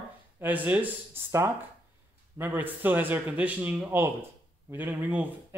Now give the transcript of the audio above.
as is, stock. Remember, it still has air conditioning, all of it. We didn't remove